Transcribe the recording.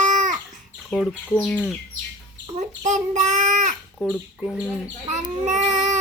കൊടുക്കും. കൊടുക്കും.